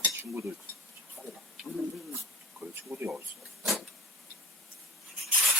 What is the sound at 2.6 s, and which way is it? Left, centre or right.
Speech, right.